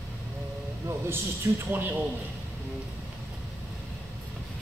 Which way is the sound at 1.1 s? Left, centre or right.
Right.